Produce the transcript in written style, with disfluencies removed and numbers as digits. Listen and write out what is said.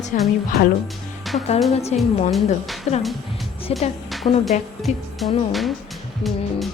আমি ভালো বা কারোর কাছে আমি মন্দ। সুতরাং সেটা কোনো ব্যক্তি কোনো।